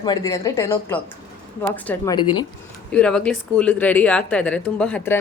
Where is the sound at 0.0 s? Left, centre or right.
Centre.